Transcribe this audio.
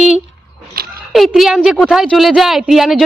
এই ত্রিয়ান যে কোথায় চলে যায়, ত্রিয়ানের।